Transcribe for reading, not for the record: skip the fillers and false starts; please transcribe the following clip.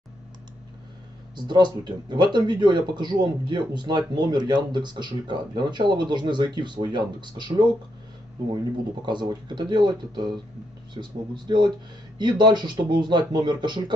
Здравствуйте! В этом видео я покажу вам, где узнать номер Яндекс кошелька. Для начала вы должны зайти в свой Яндекс кошелек. Думаю, не буду показывать, как это делать, это все смогут сделать. И дальше, чтобы узнать номер кошелька,